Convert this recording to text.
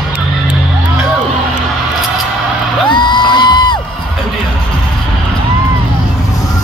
Oh dear.